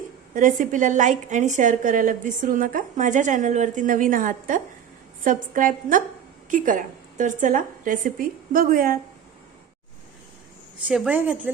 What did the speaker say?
रेसिपीला लाईक आणि शेअर करायला विसरू नका. माझ्या चॅनलवरती नवीन आहात तर सबस्क्राईब नक्की करा. तर चला रेसिपी बघूयात. शेवया घातलेल्या.